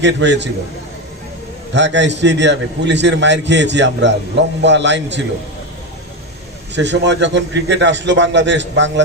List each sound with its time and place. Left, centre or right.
0.0 s a man's voice: right
1.7 s a man's voice: right
6.7 s a man's voice: right